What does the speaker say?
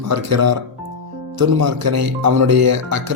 பார்க்கிறார். துன்மார்க்கனை அவனுடைய.